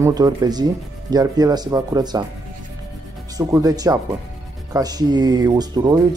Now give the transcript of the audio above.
Multe ori pe zi, iar pielea se va curăța. Sucul de ceapă. Ca și usturoiul,